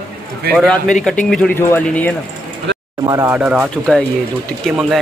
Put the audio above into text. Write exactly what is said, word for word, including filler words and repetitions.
और रात मेरी कटिंग भी थोड़ी थो वाली नहीं है ना। हमारा ऑर्डर आ चुका है, ये दो टिक्के मंगाए।